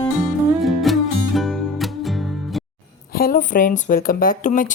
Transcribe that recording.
Hello friends, welcome back to my.